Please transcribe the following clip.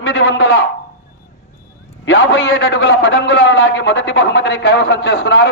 957 అడుగుల 10 అంగుళాలు లాగి మొదటి బహుమతిని కైవసం చేసుకున్నారు.